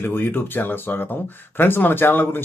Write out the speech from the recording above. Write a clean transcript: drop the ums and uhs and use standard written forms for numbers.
Telugu YouTube ఛానల్కి స్వాగతం. Friends, మన ఛానల్ గురించి.